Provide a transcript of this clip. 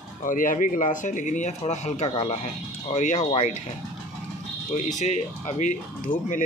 और यह भी ग्लास है, लेकिन यह थोड़ा हल्का काला है और यह वाइट है। तो इसे अभी धूप में ले।